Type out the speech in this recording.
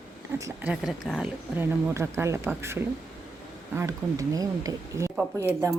అట్లా రకరకాలు 2-3 రకాల పక్షులు ఆడుకుంటూనే ఉంటాయి. పప్పు చేద్దాం.